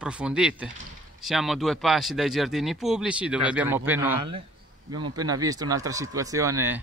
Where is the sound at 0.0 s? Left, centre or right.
Centre.